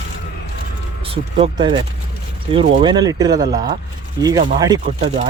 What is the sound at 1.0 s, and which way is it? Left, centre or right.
Speech, centre.